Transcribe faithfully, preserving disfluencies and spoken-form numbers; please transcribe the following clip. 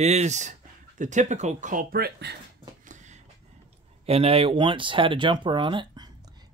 Is the typical culprit, and I once had a jumper on it.